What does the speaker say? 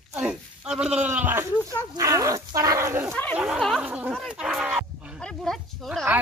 अरे रुका। अरे बूढ़ा छोड़।